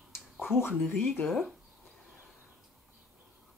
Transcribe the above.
Kuchenriegel.